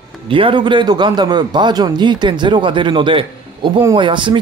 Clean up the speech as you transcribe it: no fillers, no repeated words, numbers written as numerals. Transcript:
リアルグレードガンダムバージョン 2.0 が出るので、お盆は休み。